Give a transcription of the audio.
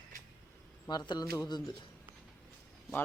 மரத்துலேருந்து உதிர்ந்து.